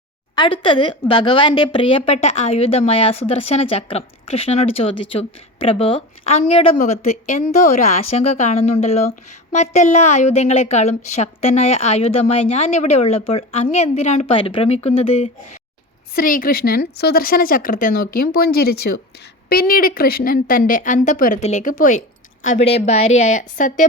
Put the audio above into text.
അടുത്തത് ഭഗവാന്റെ പ്രിയപ്പെട്ട ആയുധമായ സുദർശന ചക്രം കൃഷ്ണനോട് ചോദിച്ചു, പ്രഭോ, അങ്ങയുടെ മുഖത്ത് എന്തോ ഒരു ആശങ്ക കാണുന്നുണ്ടല്ലോ. മറ്റെല്ലാ ആയുധങ്ങളെക്കാളും ശക്തനായ ആയുധമായി ഞാൻ ഇവിടെ ഉള്ളപ്പോൾ അങ്ങ് എന്തിനാണ് പരിഭ്രമിക്കുന്നത്? ശ്രീകൃഷ്ണൻ സുദർശന ചക്രത്തെ നോക്കിയും പുഞ്ചിരിച്ചു. പിന്നീട് കൃഷ്ണൻ തന്റെ അന്തഃപുരത്തിലേക്ക് പോയി. അവിടെ ഭാര്യയായ